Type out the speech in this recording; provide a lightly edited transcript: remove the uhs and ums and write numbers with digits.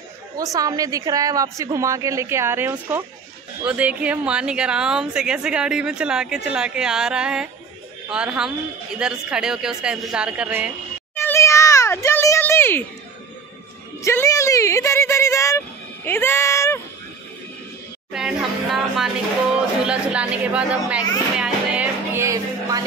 वो सामने दिख रहा है, वापसी घुमा के लेके आ रहे हैं उसको। वो देखिए मानिक आराम से कैसे गाड़ी में चला के चला के आ रहा है और हम इधर खड़े होके उसका इंतज़ार कर रहे हैं। जल्दी आ, जल्दी जल्दी जल्दी जल्दी, इधर इधर इधर इधर। फ्रेंड हम ना मानिक को झूला झुलाने के बाद अब मैकडी में आए हुए हैं। ये मानिक।